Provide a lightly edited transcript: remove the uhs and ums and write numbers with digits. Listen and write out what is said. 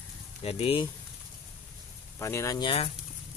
Jadi panenannya.